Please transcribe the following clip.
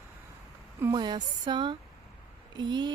Меса. И